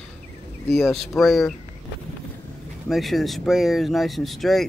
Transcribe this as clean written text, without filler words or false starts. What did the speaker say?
The sprayer. Make sure the sprayer is nice and straight.